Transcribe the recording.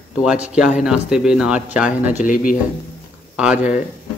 तो आज क्या है नाश्ते पे, ना आज चाय है ना जलेबी है, आज है।